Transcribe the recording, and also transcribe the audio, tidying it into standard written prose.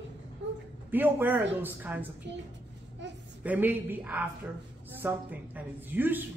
Be aware of those kinds of people. They may be after something, and it's usually